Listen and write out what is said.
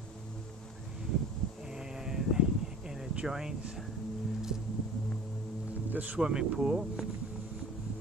And it joins the swimming pool.